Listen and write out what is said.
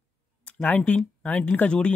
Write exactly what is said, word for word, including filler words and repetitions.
Nineteen, nineteen का जोड़ी।